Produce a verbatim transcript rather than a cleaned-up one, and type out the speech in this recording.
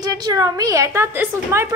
Attention on me. I thought this was my